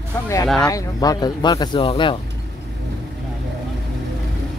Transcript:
ไปแล้วครับ บอสกะสิออกแล้ว